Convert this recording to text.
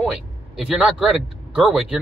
Point. If you're not Greta Gerwig, you're